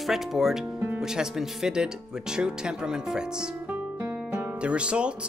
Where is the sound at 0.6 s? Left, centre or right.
Right.